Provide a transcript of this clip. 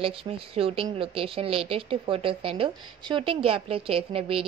Lakshmi shooting location latest photos and shooting గ్యాప్లో చేసిన video.